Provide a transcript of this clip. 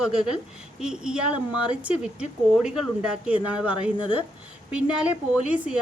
വകകൾ ഇയാൾ മറിച്ച് വിറ്റ് കോടികൾ ഉണ്ടാക്കി എന്നാണ് പറയുന്നത്. പിന്നാലെ പോലീസ്.